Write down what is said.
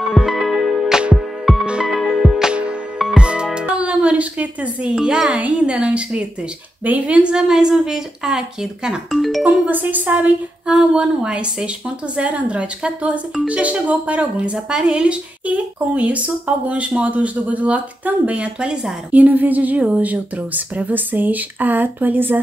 Fala, amor, inscritos e ainda não inscritos! Bem-vindos a mais um vídeo aqui do canal. Como vocês sabem, a One UI 6.0 Android 14 já chegou para alguns aparelhos e, com isso, alguns módulos do Good Lock também atualizaram. E no vídeo de hoje eu trouxe para vocês a atualização